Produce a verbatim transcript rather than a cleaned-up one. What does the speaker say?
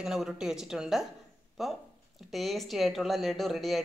ഇങ്ങനെ ഉരുട്ടി വെച്ചിട്ടുണ്ട്. അപ്പോൾ ടേസ്റ്റി ആയിട്ടുള്ള ലഡു റെഡി ആയിട്ട്.